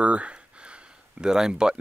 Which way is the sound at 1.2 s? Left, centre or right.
Centre.